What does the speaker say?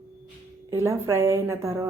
ఇలా ఫ్రై అయిన తర్వాత.